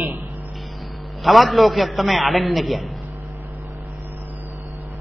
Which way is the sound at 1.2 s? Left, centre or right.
Centre.